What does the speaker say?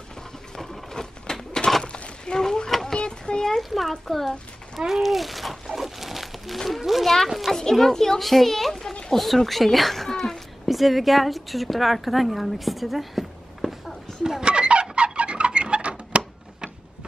Nou, hoe gaat dit geluid maken? Ja, als iemand hierop şey, zit, kan ik Osuruk şeyi. Biz eve geldik. Çocuklar arkadan gelmek istedi. Oh, ik zie jou.